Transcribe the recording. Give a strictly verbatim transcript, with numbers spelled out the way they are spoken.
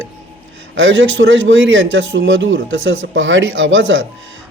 आयोजक सूरज भोईर यांच्या सुमधुर तसंच पहाडी आवाजात.